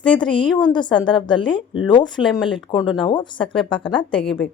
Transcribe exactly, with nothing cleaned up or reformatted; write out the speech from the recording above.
ಸ್ನೇಹಿತರೆ, ಈ ಒಂದು ಸಂದರ್ಭದಲ್ಲಿ ಲೋ ಫ್ಲೇಮಲ್ಲಿ ಇಟ್ಕೊಂಡು ನಾವು ಸಕ್ಕರೆ ಪಾಕನ ತೆಗಿಬೇಕು.